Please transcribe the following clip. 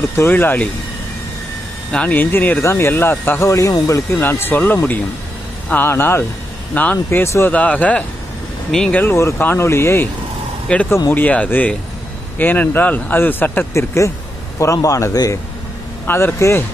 தொழிலாளி, நான் என்ஜினியர் தான், எல்லா தகவலையும் உங்களுக்கு நான் சொல்ல முடியும். ஆனால் நான் பேசுவதாக நீங்கள் ஒரு காணொளியை எடுக்க முடியாது. ஏனென்றால் அது சட்டத்திற்கு புறம்பானது. அதற்கு